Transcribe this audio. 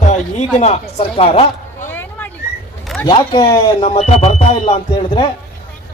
ಈಗಿನ ಸರ್ಕಾರ ಯಾಕೆ ನಮ್ಮ ಹತ್ರ ಬರ್ತಾ ಇಲ್ಲ ಅಂತ ಹೇಳಿದ್ರೆ.